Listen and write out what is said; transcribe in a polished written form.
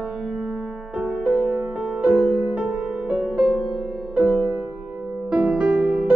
(no speech)